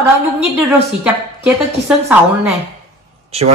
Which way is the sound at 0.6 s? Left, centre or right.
Centre.